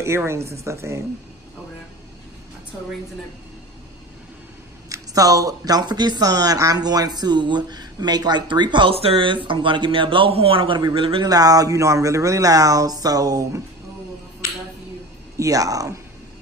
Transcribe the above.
Earrings and stuff in. Over there. My toe rings in it. So don't forget, son, I'm going to make like 3 posters. I'm going to give me a blow horn. I'm going to be really, really loud. You know I'm really, really loud. So, oh, I forgot you. Yeah.